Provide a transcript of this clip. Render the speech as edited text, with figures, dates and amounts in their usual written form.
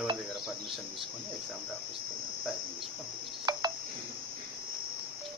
ఎవరి దగ్గర పర్మిషన్ తీసుకొని ఎగ్జామ్ రాపిస్తున్నా, ప్యాకింగ్ చేసి పంపించేస్తాను.